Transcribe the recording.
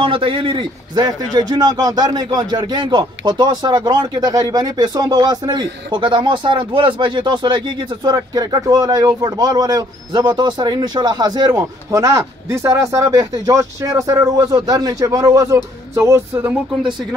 ته یې لري، زه احتجاجونه کوم، درنې کوم، جرګې کوم، خو تاسو سره ګراونډ کې د غریبانې پیسو هم به واس نه وي. خو که د ما سره 12 بجې تاسو لګېږي چې څوره کرکټ ولی یو فوټبال ولی یو، زه به تاسو سره انشاءالله حاضر وم. خو نه، دې سره سره به احتجاج چې را سره روځو، درنې چې به روځو، څه اوس د موږ کوم د سیګنل.